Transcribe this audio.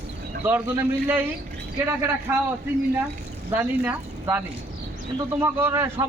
10 জনে মিললেই কেডা কেডা খাও চিনি না, জানি না, জানি, কিন্তু তোমাকে সব।